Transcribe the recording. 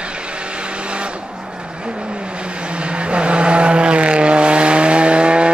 (no speech)